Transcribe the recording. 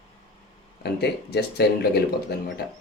అంతే, జస్ట్ సైలెంట్లోకి వెళ్ళిపోతుంది అనమాట.